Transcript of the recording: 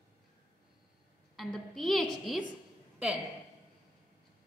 And the pH is 10.